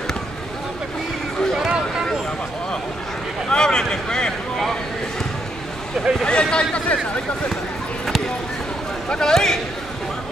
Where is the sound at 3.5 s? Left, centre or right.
Centre.